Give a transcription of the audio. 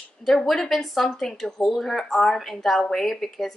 There would have been something to hold her arm in that way because